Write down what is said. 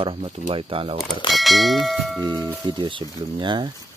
Warahmatullahi taala wabarakatuh. Di video sebelumnya